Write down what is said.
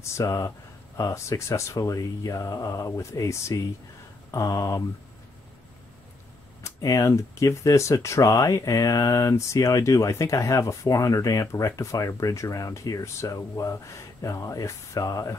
Successfully with AC. And give this a try and see how I do. I think I have a 400 amp rectifier bridge around here, so if